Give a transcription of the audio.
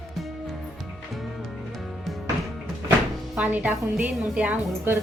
पाणी टाकून देईन, मग ते आंघोळ कर.